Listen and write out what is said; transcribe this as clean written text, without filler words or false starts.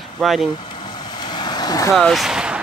Writing because